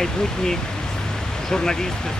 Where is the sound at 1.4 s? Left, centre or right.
Centre.